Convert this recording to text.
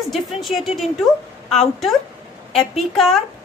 Differentiated into outer epicarp,